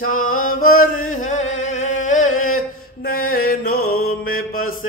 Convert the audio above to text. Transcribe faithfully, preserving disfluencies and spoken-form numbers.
निछावर है, नैनों में बसे।